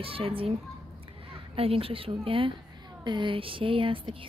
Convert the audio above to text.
Siedzi, ale większość lubię. Sieja z takich